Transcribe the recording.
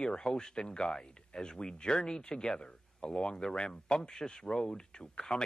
Your host and guide as we journey together along the rambunctious road to comic.